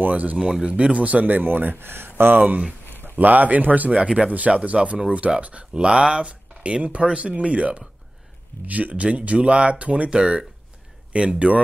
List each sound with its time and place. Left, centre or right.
0.0 s speech: right
0.5 s speech: centre
0.9 s a man's voice: right
10.1 s speech: right